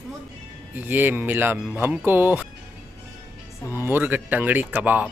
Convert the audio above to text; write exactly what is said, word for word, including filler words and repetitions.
ये मिला हमको मुर्ग टंगड़ी कबाब।